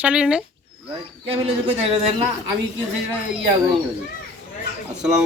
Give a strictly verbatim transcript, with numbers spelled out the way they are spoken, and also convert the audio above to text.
চালিয়ে নে। কে বলে যে কই দেন না, আমি কি সেটা ইয়া। আসসালাম।